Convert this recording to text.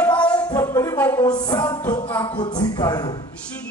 Ete Molimo Mosanto akotika yo. You should.